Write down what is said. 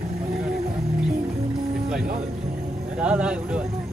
ඉట్లా ඉන්නවද? දාලා උඩවල්.